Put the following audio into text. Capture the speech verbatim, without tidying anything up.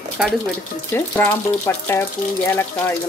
கடுகு வெடிச்சிருச்சு. கிராம்பு, பட்டை, பூ, ஏலக்காய் இதெல்லாம்.